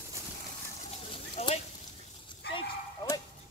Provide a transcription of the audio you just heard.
Awake. Sage, awake.